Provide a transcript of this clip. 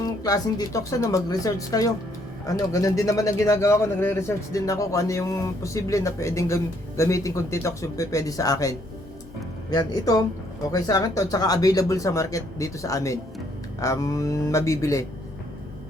Klaseng detox, ano, mag-research kayo. Ano, ganun din naman ang ginagawa ko, nagre-research din ako kung ano yung posible na pwedeng gamitin kong detox yung pwede sa akin. Yan, ito, okay sa akin to, tsaka available sa market dito sa amin. Mabibili.